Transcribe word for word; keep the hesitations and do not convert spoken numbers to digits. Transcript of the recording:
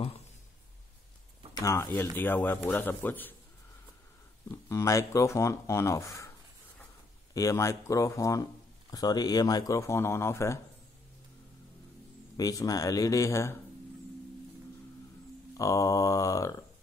हाँ, ये दिया हुआ है पूरा सब कुछ। Microphone on off, ये माइक्रोफोन सॉरी ये microphone on off है, बीच में L E D है और।